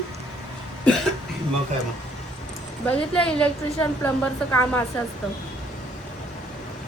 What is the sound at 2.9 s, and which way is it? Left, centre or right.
A woman's voice, centre.